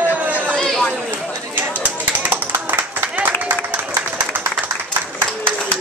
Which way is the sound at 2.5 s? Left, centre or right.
Right.